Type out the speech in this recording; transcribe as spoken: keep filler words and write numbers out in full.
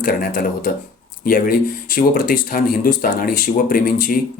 करण्यात आलं होतं. यावेळी शिवप्रतिष्ठान हिंदुस्तान आणि शिवप्रेमींची.